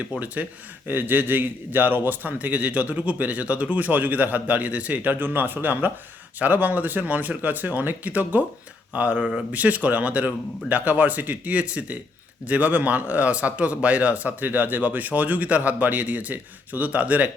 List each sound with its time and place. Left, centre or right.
0.1 s a man's voice: right
9.5 s a man's voice: right